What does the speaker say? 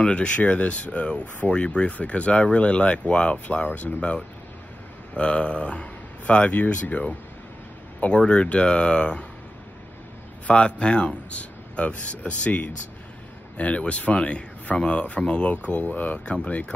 Wanted to share this for you briefly because I really like wildflowers, and about 5 years ago, ordered 5 pounds of seeds, and it was funny, from a local company.